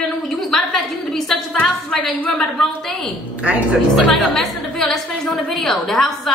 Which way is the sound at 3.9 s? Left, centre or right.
Centre.